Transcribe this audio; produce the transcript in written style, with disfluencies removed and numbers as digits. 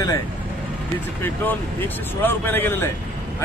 आहे. पेट्रोल 116 रुपयाला गेलेलं आहे.